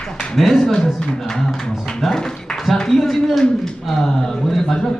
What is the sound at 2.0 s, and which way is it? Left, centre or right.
A man's voice, centre.